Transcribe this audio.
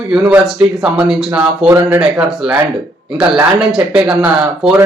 యూనివర్సిటీకి సంబంధించిన 400 acres land, ఇంకా ల్యాండ్ అని చెప్పే కన్నా 400